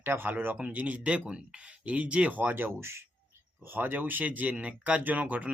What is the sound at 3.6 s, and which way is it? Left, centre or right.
Speech, right.